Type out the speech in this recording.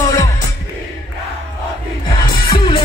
Sulle.